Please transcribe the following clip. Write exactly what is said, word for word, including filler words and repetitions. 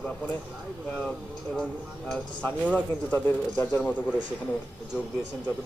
দাপনে এবং স্থানীয়রা কিন্তু তাদের যার যার মতো করে সেখানে যোগ দিয়েছেন। যত।